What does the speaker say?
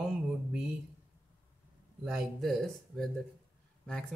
Would be like this, where the maximum